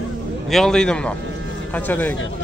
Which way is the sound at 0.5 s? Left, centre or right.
Centre.